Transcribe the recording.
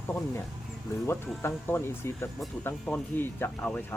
ต้นเนี่ยหรือวัตถุตั้งต้นอินทรีย์วัตถุตั้งต้นที่จะเอาไปท